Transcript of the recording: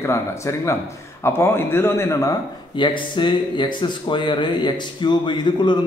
கேட்குறாங்க, சரிங்களா? அப்போ இந்த இதில் வந்து என்னென்னா x, x square, x cube இதுக்குள்ளே.